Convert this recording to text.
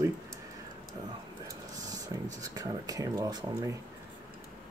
This thing just kind of came off on me.